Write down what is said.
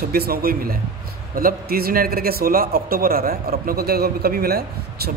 26/9 को ही मिला है। मतलब 30 दिन ऐड करके 16 अक्टूबर आ रहा है और अपने को क्या कभी मिला है?